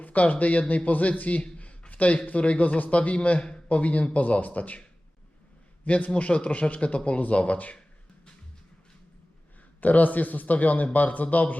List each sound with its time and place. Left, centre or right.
0.0 s a man's voice: left
5.8 s a man's voice: left
9.8 s a man's voice: left